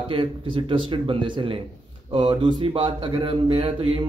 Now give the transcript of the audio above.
के किसी ट्रस्टेड बंदे से लें। और दूसरी बात, अगर मेरा तो यही।